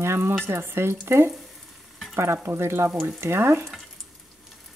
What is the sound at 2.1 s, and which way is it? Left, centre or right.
Speech, right.